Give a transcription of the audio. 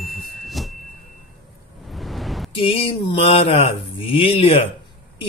Que maravilha!